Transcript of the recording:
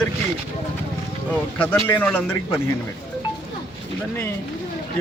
అందరికీ కదలలేని వాళ్ళందరికీ 15,000. ఇవన్నీ.